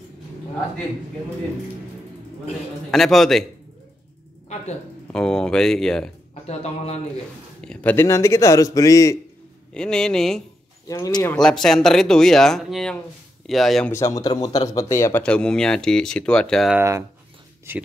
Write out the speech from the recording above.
Asdin, Aneh baut eh? Ada. Oh, baik ya. Ada tongolan nih kayak. Ya, berarti nanti kita harus beli ini. Yang ini ya, Mas. Lab center itu ya. Yang Ya, yang bisa muter-muter seperti ya pada umumnya di situ ada. Di situ.